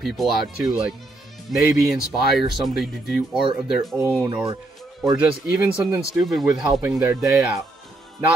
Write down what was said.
People out too, like maybe inspire somebody to do art of their own, or just even something stupid with helping their day out. Not